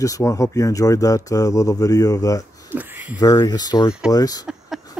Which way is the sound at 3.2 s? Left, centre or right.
Centre.